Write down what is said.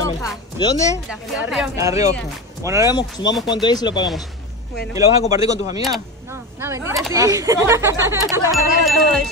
¿De dónde? La Rioja. La Rioja. Bueno, ahora vemos, sumamos cuánto es y lo pagamos. Bueno. ¿Que lo vas a compartir con tus amigas? No, no, mentira, sí.